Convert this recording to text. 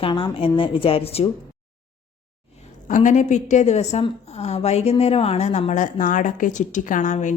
കാണാം എന്ന് വിചാരിച്ചു. അങ്ങനെ പിറ്റേ ദിവസം വൈകുന്നേരമാണ് നമ്മൾ നാടൊക്കെ ചുറ്റിക്കാണാൻ വേണ്ടി.